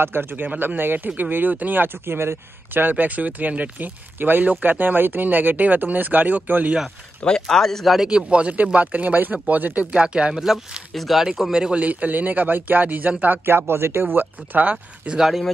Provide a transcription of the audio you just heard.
बात कर चुके हैं, मतलब नेगेटिव की वीडियो इतनी आ चुकी है मेरे चैनल पे XUV 300 की कि भाई लोग कहते हैं भाई इतनी नेगेटिव है, तुमने इस गाड़ी को क्यों लिया। तो भाई आज इस गाड़ी की पॉजिटिव बात करेंगे भाई, इसमें पॉजिटिव क्या क्या है, मतलब इस गाड़ी को मेरे को लेने का भाई क्या रीज़न था, क्या पॉजिटिव हुआ था इस गाड़ी में।